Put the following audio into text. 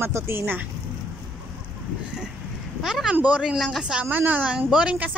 Matutina. Parang ang boring lang kasama, no? Ang boring kasama.